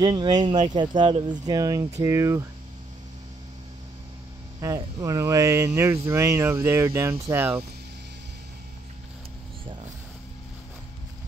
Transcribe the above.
Didn't rain like I thought it was going to. That went away, and there's the rain over there down south. So.